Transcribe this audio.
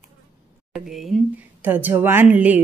Again, the Jawan.